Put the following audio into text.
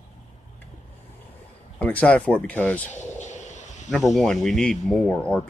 I'm excited for it because, number one, we need more